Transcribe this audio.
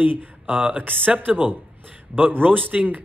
Acceptable. But roasting